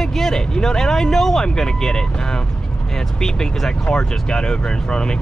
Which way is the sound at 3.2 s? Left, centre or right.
Centre.